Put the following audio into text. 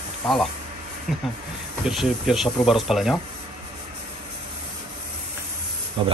Odpala. Pierwsza próba rozpalenia. Dobra.